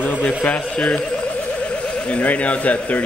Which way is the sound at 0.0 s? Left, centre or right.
Left.